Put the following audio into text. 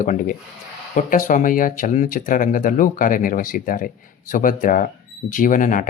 ಗೊಂಡಿವೆ. ಪುಟ್ಟಸ್ವಾಮಯ್ಯ ಚಲನಚಿತ್ರರಂಗದಲ್ಲೂ ಕಾರ್ಯನಿರ್ವಹಿಸಿದ್ದಾರೆ. ಸುಭದ್ರ, ಜೀವನ ನಾಟಕ.